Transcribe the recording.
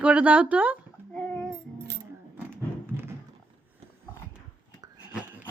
করে দাও তো।